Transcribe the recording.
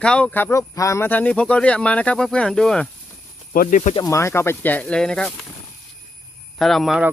เขาขับรถผ่านมาทางนี้ผมก็เรียกมานะครับเพื่อนๆดู พอดีผมจะมาให้เขาไปแจกเลยนะครับ ถ้าเรามาเรา